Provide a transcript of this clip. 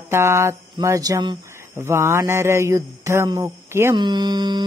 వాతాత్మజం వానరయుద్ధముఖ్యం.